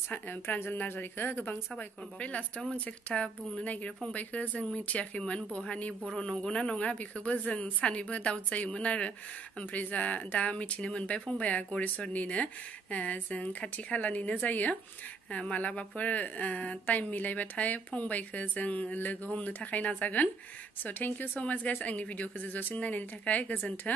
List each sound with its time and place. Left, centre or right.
0.1 s a woman's voice: left
2.1 s a woman's voice: left